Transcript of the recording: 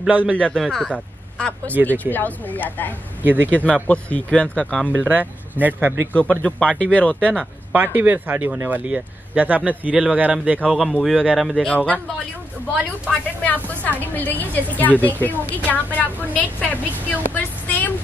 Blouse मिल जाता है इसके साथ। आपको ये देखिए ब्लाउज मिल जाता है। ये देखिए, इसमें आपको सीक्वेंस का काम मिल रहा है नेट फैब्रिक के ऊपर। जो पार्टी वेयर होते हैं ना, पार्टी वेयर साड़ी होने वाली है। जैसा आपने सीरियल वगैरह में देखा होगा, मूवी वगैरह में देखा होगा, बॉलीवुड पैटर्न में आपको साड़ी मिल रही है। जैसे कि आप देख रहे होंगे, यहाँ पर आपको नेट फैब्रिक के ऊपर सेम।